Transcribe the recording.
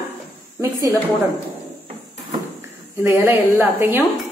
மிக்சியில போடணும். இந்த இலை எல்லாத்தையும்.